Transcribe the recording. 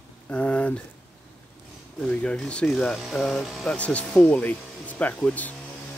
And there we go, if you see that, that says Fawley, it's backwards.